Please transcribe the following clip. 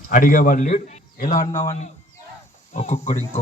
అడిగేవాడు లేడు. ఎలా అన్నావని ఒక్కొక్కడు ఇంకొక.